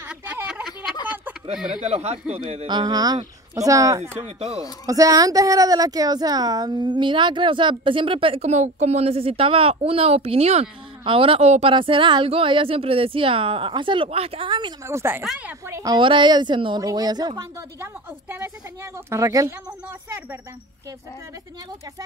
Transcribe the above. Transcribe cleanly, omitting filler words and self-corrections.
Deje de respirar tanto. Referente a los actos de Ajá. O sea, decisión y todo. O sea, antes era de la que, o sea, mira, creo, o sea, siempre como necesitaba una opinión. Ahora, o para hacer algo, ella siempre decía, hacerlo, a mí no me gusta eso. Vaya, por ejemplo, ahora ella dice, no, lo voy a hacer. Cuando, digamos, usted a veces tenía algo que, Raquel. Digamos, no hacer, ¿verdad? Que usted a veces tenía algo que hacer.